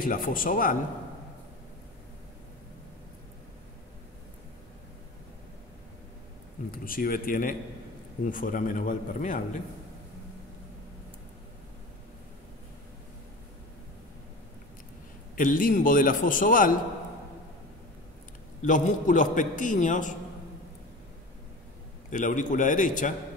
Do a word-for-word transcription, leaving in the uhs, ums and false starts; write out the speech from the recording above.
La fosa oval. Inclusive tiene un foramen oval permeable. El limbo de la fosa oval, los músculos pectíneos de la aurícula derecha.